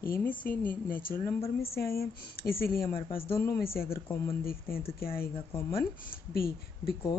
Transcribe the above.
ए में से, natural number में से आए हैं, इसीलिए हमारे पास दोनों में से अगर कॉमन देखते हैं तो क्या आएगा, common b, because.